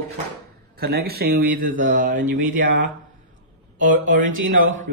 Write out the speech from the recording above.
Connection with the NVIDIA original.